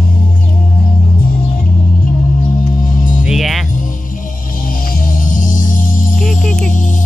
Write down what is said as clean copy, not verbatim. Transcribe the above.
Đi ra.